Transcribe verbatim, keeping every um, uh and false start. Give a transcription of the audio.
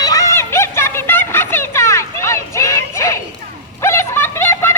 নির্যাতিতার ফাঁসি চাই। পুলিশ মন্ত্রীর।